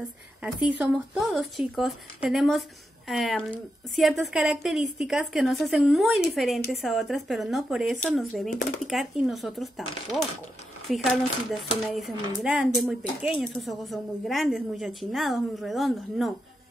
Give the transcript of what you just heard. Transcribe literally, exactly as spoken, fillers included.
Así somos todos, chicos. Tenemos um, ciertas características que nos hacen muy diferentes a otras, pero no por eso nos deben criticar y nosotros tampoco. Fijarnos si su nariz es muy grande, muy pequeña, sus ojos son muy grandes, muy achinados, muy redondos. No.